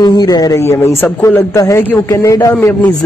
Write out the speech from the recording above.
ही रह रही है। वहीं सबको लगता है कि वो कनाडा में अपनी।